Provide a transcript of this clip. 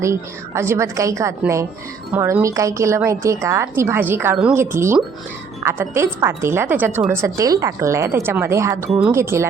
अजिबात काही खात नाही. म्हणून मी काय केलं माहिती आहे का, ती भाजी काढून घेतली. आता तेच पातेलं, त्याच्यात थोडंसं तेल टाकलं आहे, त्याच्यामध्ये हा धुवून घेतलेला.